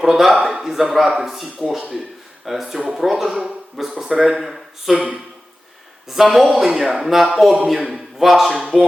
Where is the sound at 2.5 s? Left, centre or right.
Centre.